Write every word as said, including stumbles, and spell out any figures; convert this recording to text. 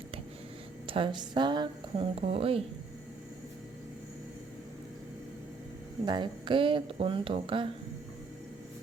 때 절삭 공구의 날끝 온도가.